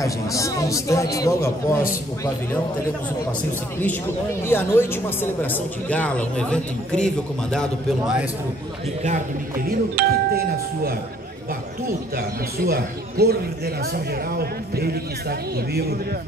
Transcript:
Em instantes, logo após o pavilhão, teremos um passeio ciclístico e à noite uma celebração de gala, um evento incrível comandado pelo maestro Ricardo Michelino, que tem na sua batuta, na sua coordenação geral, ele que está aqui comigo,